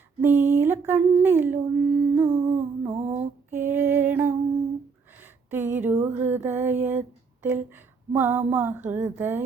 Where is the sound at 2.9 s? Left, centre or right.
Right.